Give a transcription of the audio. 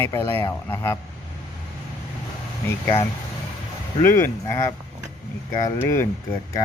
ไปแล้วนะครับ มีการ ลื่นนะครับ มีการลื่นเกิดการ